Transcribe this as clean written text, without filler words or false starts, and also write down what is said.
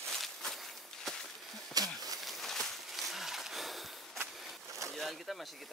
Perjalanan kita masih kita.